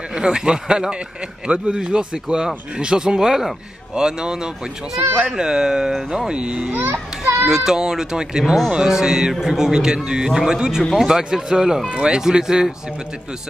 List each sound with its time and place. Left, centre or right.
0.1 s a man's voice: right
6.3 s speech: right
6.8 s children playing: right
7.4 s a man's voice: centre
10.8 s speech: centre
11.1 s a man's voice: centre
11.9 s a man's voice: right